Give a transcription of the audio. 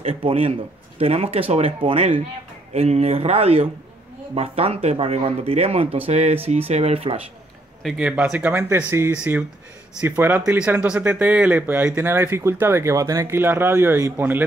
Exponiendo. Tenemos que sobreexponer en el radio bastante para que cuando tiremos entonces sí se ve el flash. Así que básicamente si fuera a utilizar entonces TTL, pues ahí tiene la dificultad de que va a tener que ir a la radio y ponerle.